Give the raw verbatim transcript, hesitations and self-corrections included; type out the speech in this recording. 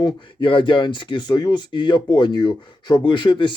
і Радянський Союз, і Японію, щоб лишитися.